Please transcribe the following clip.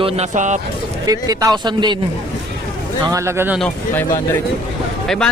Yun, nasa 50,000 din. Ang halaga no, 500. 500.